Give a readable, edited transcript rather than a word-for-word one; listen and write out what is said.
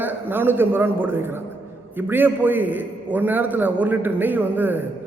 450 ரூபான்னு போர்டு வைக்கிறான். இப்படியே போய் ஒரு நேரத்தில் 1 லிட்டர் நெய் வந்து